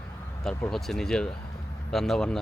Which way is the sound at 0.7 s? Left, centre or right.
Centre.